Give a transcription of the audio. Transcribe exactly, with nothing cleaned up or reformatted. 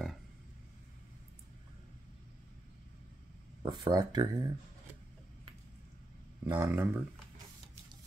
Refractor here, non-numbered.